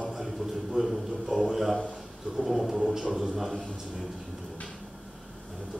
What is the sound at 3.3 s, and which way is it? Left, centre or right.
Speech, centre.